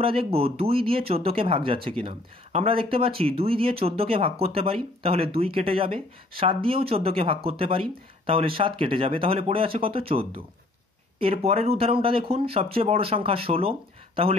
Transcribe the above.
আমরা দেখব 2 দিয়ে 14কে ভাগ যাচ্ছে কিনা। আমরা দেখতে পাচ্ছি 2 দিয়ে 14কে ভাগ করতে পারি, তাহলে 2 কেটে যাবে। 7 দিয়েও 14কে ভাগ করতে পারি, তাহলে 7 কেটে যাবে, তাহলে পড়ে আছে কত? 14। এর পরের উদাহরণটা দেখুন, সবচেয়ে বড় সংখ্যা 16, তাহলে